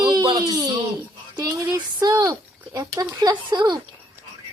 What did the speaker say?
বানাচ্ছি, স্যুপ। চিংড়ির স্যুপ, এতগুলা স্যুপ।